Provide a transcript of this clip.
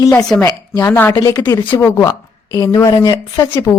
ഇല്ല അച്ഛമ്മേ, ഞാൻ നാട്ടിലേക്ക് തിരിച്ചു പോകുക എന്ന് പറഞ്ഞ് സച്ചി.